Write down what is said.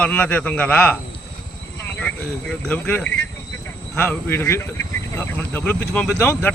వర్ణాతీతం కదా. వీడికి డబ్బులు ఇప్పించి పంపిద్దాం.